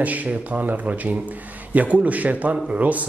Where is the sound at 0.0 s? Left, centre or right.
Right.